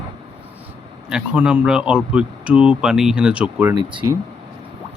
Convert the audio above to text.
এখন আমরা অল্প একটু পানি এখানে যোগ করে নিচ্ছি।